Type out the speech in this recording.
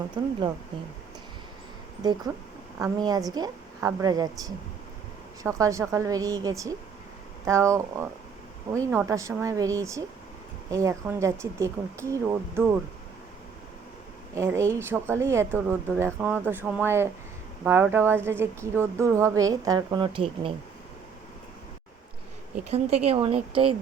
নতুন ব্লগ নিয়ে। দেখুন, আমি আজকে হাবড়া যাচ্ছি। সকাল সকাল বেরিয়ে গেছি, তাও ওই 9টার সময় বেরিয়েছি। এই এখন যাচ্ছি। দেখুন কি রোদ্দুর, এই সকালেই এত রোদ্দুর, এখনও তো সময় 12টা বাজলে যে কী রোদ্দুর হবে তার কোনো ঠিক নেই। এখান থেকে অনেকটাই।